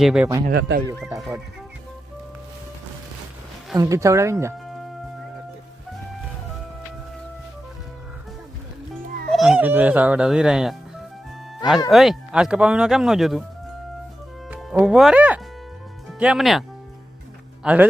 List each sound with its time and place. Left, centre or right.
0.0 s speech: centre
0.4 s speech: right
1.0 s speech: centre
3.8 s speech: centre
9.3 s speech: centre
14.5 s speech: centre